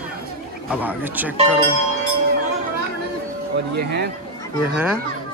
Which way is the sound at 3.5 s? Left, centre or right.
Right.